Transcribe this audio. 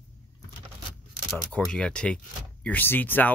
But of course, you got to take your seats out.